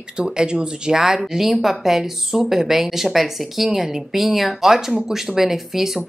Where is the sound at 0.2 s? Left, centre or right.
Right.